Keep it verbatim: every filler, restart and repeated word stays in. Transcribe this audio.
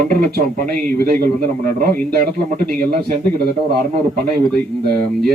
ஒன்றரை லட்சம் பனை விதைகள் வந்து நம்ம நடுறோம். இந்த இடத்துல மட்டும் நீங்க எல்லாம் சேர்ந்து கிட்டத்தட்ட ஒரு அறுநூறு பனை விதை இந்த.